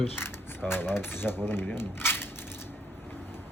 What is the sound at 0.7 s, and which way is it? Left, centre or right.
A man's voice, left.